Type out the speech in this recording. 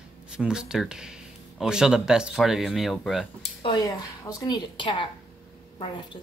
It's mustard. Oh, show the best part of your meal, bruh. Oh yeah, I was gonna eat a cat right after.